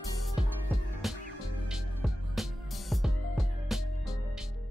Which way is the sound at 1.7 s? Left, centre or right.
Centre.